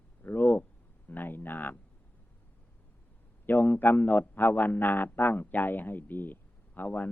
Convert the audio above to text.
รูปในนาม จงกำหนดภาวนาตั้งใจให้ดีภาว